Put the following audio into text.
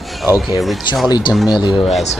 Okay, with Charli D'Amelio as